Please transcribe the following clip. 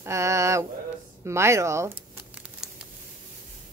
Midol.